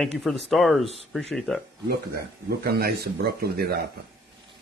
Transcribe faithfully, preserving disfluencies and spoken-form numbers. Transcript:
Thank you for the stars. Appreciate that. Look at that. Look how nice broccoli di rapa.